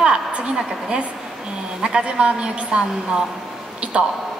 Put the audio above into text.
は次の曲です。中島みゆきさんの「糸」。